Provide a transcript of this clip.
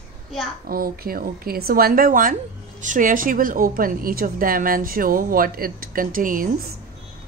Yeah. Okay. So one by one, Shreyashi will open each of them and show what it contains.